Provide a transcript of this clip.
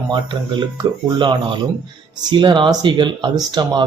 மாற்றங்களுக்கு உள்ளானாலும் சில ராசிகள் அதிர்ஷ்டமாக.